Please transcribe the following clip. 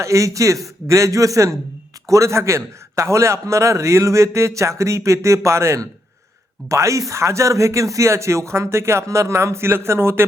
HS graduation করে থাকেন, তাহলে আপনারা রেলওয়েতে চাকরি পেতে পারেন। 22,000 ভ্যাকেন্সি আছে, ওখান থেকে আপনার নাম সিলেকশন হতে।